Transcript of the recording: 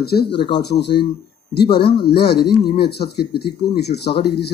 སེལ་སི་ཡས་རི་ཀོཌ་སོང་སེ་ཨིན། འདི་བར་ཡང་ལེ་ཡ་དེ་རིང་ཉི་མའི་ཚད་སྐྱེད་པའི་ཐིག་པོ་25 ཌིག་རི་